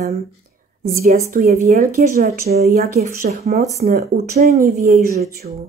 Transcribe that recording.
Zwiastuje wielkie rzeczy, jakie Wszechmocny uczyni w jej życiu.